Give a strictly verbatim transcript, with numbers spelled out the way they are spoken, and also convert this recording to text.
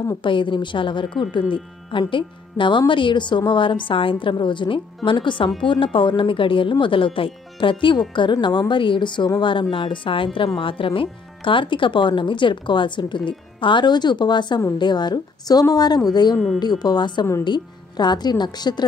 ముప్పై ఐదు నిమిషాల వరకు ఉంటుంది. అంటే నవంబర్ ఏడు సోమవారం సాయంత్రం రోజునే మనకు సంపూర్ణ పౌర్ణమి గడియలు మొదలవుతాయి. ప్రతి ఒక్కరూ నవంబర్ ఏడు సోమవారం నాడు సాయంత్రం మాత్రమే కార్తీక పౌర్ణమి జరుపుకోవాల్సి ఉంటుంది. ఆ రోజు ఉపవాసం ఉండేవారు సోమవారం ఉదయం నుండి ఉపవాసం ఉండి రాత్రి నక్షత్ర